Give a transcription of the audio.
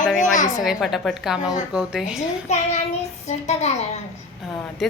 आता मी माझे सगळे फटाफट कामं उरकवते. जीन्स पॅन्ट आणि शर्ट घालायला लागला. हां, ते.